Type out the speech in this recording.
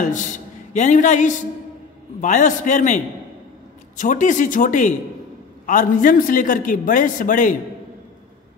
यानी बेटा इस बायोस्फीयर में छोटे से छोटे ऑर्गेनिज्म से लेकर के बड़े से बड़े।